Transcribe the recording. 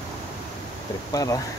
Trepada.